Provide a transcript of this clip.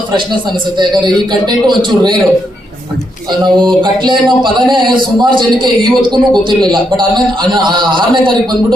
Freshness ಅನಿಸುತ್ತೆ. ಯಾಕಂದ್ರೆ ಈ ಕಂಟೆಂಟ್ ಒಂಚೂರು ರೇರು. ನಾವು ಕಟ್ಲೆ ಅನ್ನೋ ಪದನೇ ಸುಮಾರು ಜನಕ್ಕೆ ಇವತ್ತಿಗೂ ಗೊತ್ತಿರಲಿಲ್ಲ. ಬಟ್ 6ನೇ ತಾರೀಕು ಬಂದ್ಬಿಟ್ಟು.